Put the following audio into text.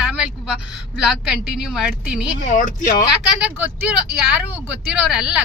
ಆಮೇಲೆ vlog continue ಮಾಡ್ತೀನಿ. ಮಾಡ್ತೀಯಾ? ಯಾಕಂದ್ರೆ ಯಾರು ಗೊತ್ತಿರೋರಲ್ಲ.